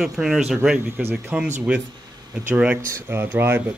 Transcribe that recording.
Printers are great because it comes with a direct drive, but